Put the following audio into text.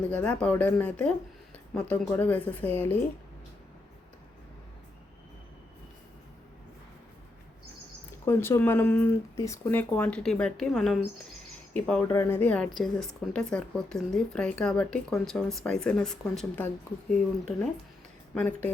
కదా, ఆ పౌడర్ని అయితే మొత్తం కూడా వేసేసేయాలి. కొంచెం మనం తీసుకునే క్వాంటిటీ బట్టి మనం ఈ పౌడర్ అనేది యాడ్ చేసేసుకుంటే సరిపోతుంది. ఫ్రై కాబట్టి కొంచెం స్పైసీనెస్ కొంచెం తగ్గి ఉంటేనే మనకి.